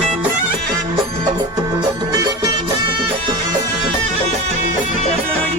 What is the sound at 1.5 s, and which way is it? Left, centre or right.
Music, centre.